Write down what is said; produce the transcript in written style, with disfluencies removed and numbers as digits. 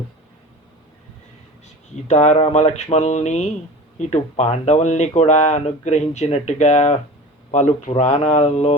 సీతారామ లక్ష్మణుల్ని ఇటు పాండవుల్ని కూడా అనుగ్రహించినట్టుగా పలు పురాణాలలో.